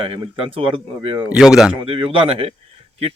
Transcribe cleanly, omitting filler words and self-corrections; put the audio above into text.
आहे, म्हणजे त्यांचं योगदान. त्याच्यामध्ये योगदान आहे की.